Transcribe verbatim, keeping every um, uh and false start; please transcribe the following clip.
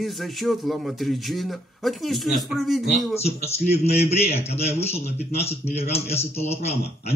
За счет ламотриджина. Отнесли Нет, справедливо. Прошли в ноябре, когда я вышел на пятнадцать миллиграмм эсциталопрама.